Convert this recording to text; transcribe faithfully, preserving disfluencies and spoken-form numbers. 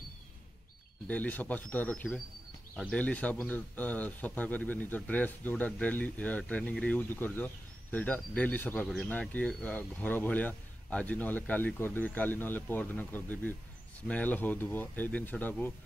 Daily ସଫାସୁତୁରା ରଖିବେ ଆଉ ଡେଲି ସାବୁନରେ ସଫା କରିବେ। ନିଜ ଡ୍ରେସ୍ ଯେଉଁଟା ଡେଲି ଟ୍ରେନିଂରେ ୟୁଜ୍ କରୁଛ, ସେଇଟା ଡେଲି ସଫା କରିବେ, ନା କି ଘର ଭଳିଆ ଆଜି ନହେଲେ କାଲି କରିଦେବି, କାଲି ନହେଲେ ପରଦିନ କରିଦେବି, ସ୍ମେଲ୍ ହେଉଥିବ। ଏଇ ଜିନିଷଟାକୁ।